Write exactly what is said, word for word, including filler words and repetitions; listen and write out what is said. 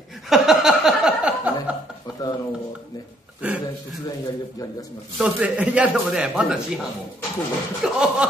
ね、またあのね、突然突然やりやりだします。突然、いやでもね、まだ師範を。